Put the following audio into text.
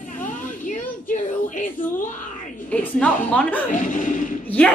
All you do is lie! It's not Yes!